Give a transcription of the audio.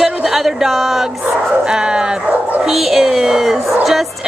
Good with the other dogs. He is just